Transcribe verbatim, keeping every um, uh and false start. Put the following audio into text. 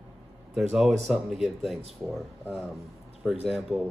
There's always something to give thanks for. Um, for example,